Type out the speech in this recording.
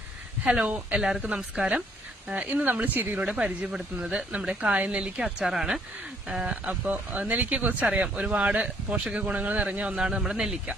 Hello, എല്ലാവർക്കും നമസ്കാരം. ഇന്ന് നമ്മൾ ചിരിയിലൂടെ പരിചയപ്പെടുത്തുന്നത് നമ്മുടെ കായനെല്ലിക്ക അച്ചാറാണ്. അപ്പോൾ നെല്ലിക്കയെ കുറിച്ച് അറിയാം, ഒരുപാട് പോഷക ഗുണങ്ങൾ നിറഞ്ഞ ഒന്നാണ് നമ്മുടെ നെല്ലിക്ക.